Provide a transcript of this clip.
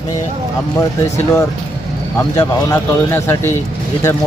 मी अंबड तहसीलवर आमच्या भावना कळवण्यासाठी इथे.